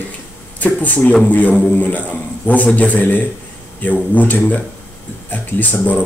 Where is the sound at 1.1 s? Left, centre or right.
Centre.